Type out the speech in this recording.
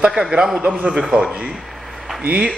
Taka gra mu dobrze wychodzi i